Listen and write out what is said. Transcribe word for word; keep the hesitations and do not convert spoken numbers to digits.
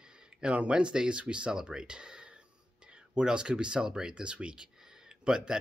And on Wednesdays, we celebrate. What else could we celebrate this week? But that